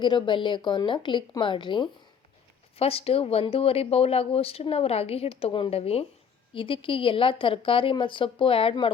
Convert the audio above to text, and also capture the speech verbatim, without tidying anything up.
ಇರೋ bell ಐಕಾನ್ನ click ಮಾಡಿರಿ. First ಒಂದೂವರೆ ಬೌಲ್ ಆಗುವಷ್ಟು ನಾವು ರಾಗಿ ಹಿಟ್ಟು ತೊಗೊಂಡವಿ. ಇದಕ್ಕೆ ಎಲ್ಲ ತರಕಾರಿ ಮತ್ತು ಸೊಪ್ಪು ಆ್ಯಡ್.